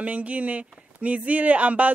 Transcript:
Mengine ni zile ambazo.